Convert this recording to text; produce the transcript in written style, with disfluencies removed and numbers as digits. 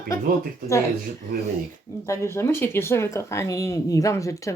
5 zł to nie jest zły wynik. Także my się cieszymy, kochani, i Wam życzymy.